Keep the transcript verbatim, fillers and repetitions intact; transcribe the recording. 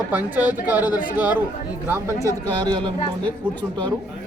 పంచాయతీ కార్యదర్శి గారు ఈ గ్రామ పంచాయతీ కార్యాలయంలోనే కూర్చుంటారు.